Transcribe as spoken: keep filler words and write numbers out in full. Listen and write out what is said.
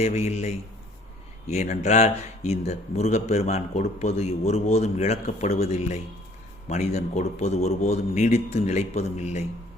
தேவையில்லை. ஏனென்றால் இந்த முருகப்பெருமான் கொடுப்பது ஒருபோதும் இழக்கப்படுவதில்லை. மனிதன் கொடுப்பது ஒருபோதும் நீடித்து நிலைப்பதும் இல்லை.